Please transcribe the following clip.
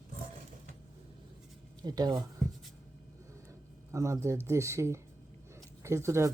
এটা আমাদের দেশি খেজুরের।